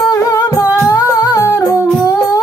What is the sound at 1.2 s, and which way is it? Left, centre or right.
Humming, left.